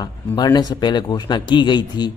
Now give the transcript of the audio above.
मरने से पहले घोषणा की गई थी।